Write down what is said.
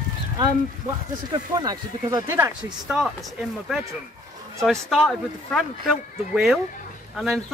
Well, that's a good point actually, because I did actually start this in my bedroom. So I started with the front, built the wheel, and then